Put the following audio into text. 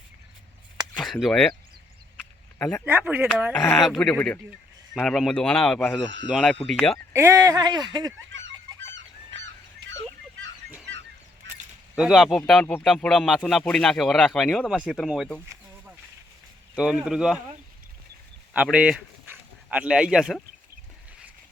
જો એ અલા. ના પૂછે તમારે. હા, ફૂટ્યો ફૂટ્યો. મારા આપણા દોણા આવે પાછા, જો દોણા ફૂટી ગયા. એ હાય હાય. તો જો આ પોપટા પોપટા ફોડવા માથું ના ફોડી નાખે, ઓર રાખવાની હો તમારા ક્ષેત્રમાં હોય તો. તો મિત્રો, જો આપણે આટલે આવી ગયા છે.